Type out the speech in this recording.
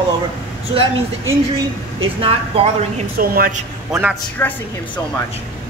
Over. So that means the injury is not bothering him so much or not stressing him so much.